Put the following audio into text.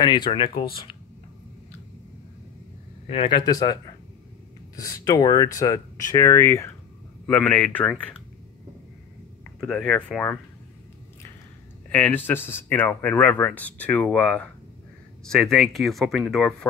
Pennies or nickels. And I got this at the store. It's a cherry lemonade drink. Put that here for him. And it's just, you know, in reverence to say thank you for opening the door for